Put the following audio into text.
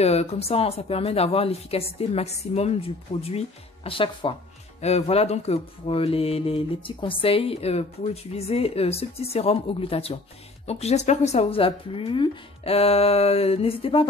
Comme ça, ça permet d'avoir l'efficacité maximum du produit à chaque fois. Voilà donc pour les petits conseils pour utiliser ce petit sérum au glutathion. Donc j'espère que ça vous a plu. N'hésitez pas à